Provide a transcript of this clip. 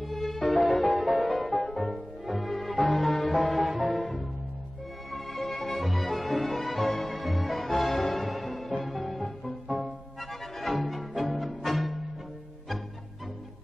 (no speech)